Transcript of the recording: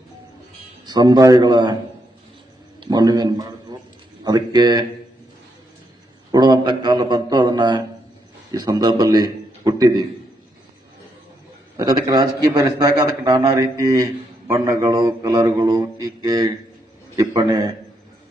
ಸಮುದಾಯಗಳ ಮನವಿಯನ್ನು ಮಾಡಿದ್ರು. ಅದಕ್ಕೆ ಕೊಡುವಂತ ಕಾಲ ಬಂತು, ಅದನ್ನ ಈ ಸಂದರ್ಭದಲ್ಲಿ ಕೊಟ್ಟಿದ್ದೀವಿ. ಅದಕ್ಕೆ ರಾಜಕೀಯ ಬೆರೆಸಿದಾಗ ಅದಕ್ಕೆ ನಾನಾ ರೀತಿ ಬಣ್ಣಗಳು, ಕಲರ್ಗಳು, ಟೀಕೆ ಟಿಪ್ಪಣಿ.